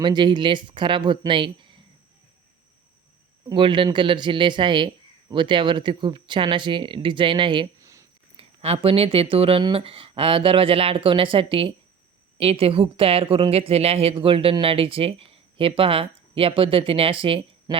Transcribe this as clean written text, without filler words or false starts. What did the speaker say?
म्हणजे ही लेस खराब होत नाही. गोल्डन कलरची लेस आहे व त्यावरती खूप छान अशी डिझाईन आहे. आपण येथे तोरण दरवाजाला अडकवण्यासाठी येथे हुक तयार करून घेतलेले आहेत गोल्डन नाडीचे. हे पहा, या पद्धतीने असे.